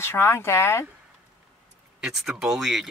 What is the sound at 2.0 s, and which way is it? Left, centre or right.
Speech, centre.